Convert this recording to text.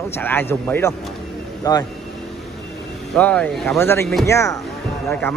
Cũng chả ai dùng mấy đâu. Rồi. Rồi, cảm ơn gia đình mình nhá. Rồi, cảm.